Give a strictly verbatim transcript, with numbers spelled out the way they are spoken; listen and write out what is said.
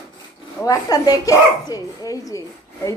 ও একটা দেখে এসছে, এই যে এই।